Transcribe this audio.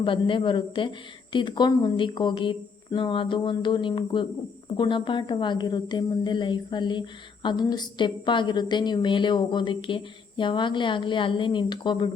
ಬಂದೇ ಬರುತ್ತೆ. ತಿದ್ಕೊಂಡು ಮುಂದಕ್ಕೆ ಹೋಗಿ. ಅದು ಒಂದು ನಿಮ್ಗೆ ಗುಣಪಾಠವಾಗಿರುತ್ತೆ ಮುಂದೆ ಲೈಫಲ್ಲಿ. ಅದೊಂದು ಸ್ಟೆಪ್ ಆಗಿರುತ್ತೆ ನೀವು ಮೇಲೆ ಹೋಗೋದಕ್ಕೆ. ಯಾವಾಗಲೇ ಆಗಲಿ ಅಲ್ಲೇ ನಿಂತ್ಕೊಬಿಡ್.